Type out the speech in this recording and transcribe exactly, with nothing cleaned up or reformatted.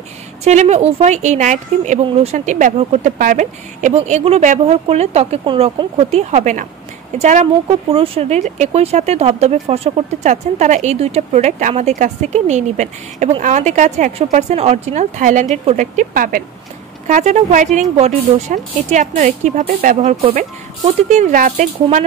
ছেলে মেয়ে উভয় এই নাইট ক্রিম এবং লোশনটি ব্যবহার করতে পারবেন এবং এগুলো ব্যবহার করলে ত্বকে কোনো রকম ক্ষতি হবে না। যারা মুখ ও পুরো শরীর একই সাথে ধবধবে ফর্সা করতে চাচ্ছেন তারা এই দুইটা প্রোডাক্ট আমাদের কাছ থেকে নিয়ে নেবেন এবং আমাদের কাছে একশো পার্সেন্ট অরিজিনাল থাইল্যান্ডের প্রোডাক্টটি পাবেন। খাজানা whitening body lotion, এটি আপনারা কিভাবে ব্যবহার করবেন? প্রতিদিন রাতে ঘুমানোর